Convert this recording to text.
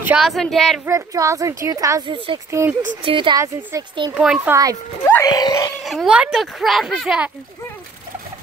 Jocelyn Dad, Rip Jocelyn 2016 2016.5. What the crap is that?